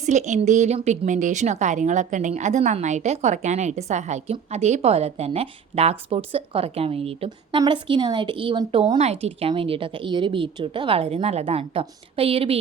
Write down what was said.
ഫേസിൽ എന്തെങ്കിലും പിഗ്മെൻറ്റേഷനോ കാര്യങ്ങളൊക്കെ ഉണ്ടെങ്കിൽ അത് നന്നായിട്ട് കുറയ്ക്കാനായിട്ട് സഹായിക്കും. അതേപോലെ തന്നെ ഡാർക്ക് സ്പോട്ട്സ് കുറയ്ക്കാൻ വേണ്ടിയിട്ടും നമ്മുടെ സ്കിൻ നന്നായിട്ട് ഈവൻ ടോൺ ആയിട്ടിരിക്കാൻ വേണ്ടിയിട്ടൊക്കെ ഈ ഒരു ബീറ്റ്റൂട്ട് വളരെ നല്ലതാണ് കേട്ടോ. അപ്പോൾ ഈ ഒരു